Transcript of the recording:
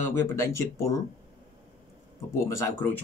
វាបណ្ដេញជាតិពុលពពួកម្សៅក្រូច។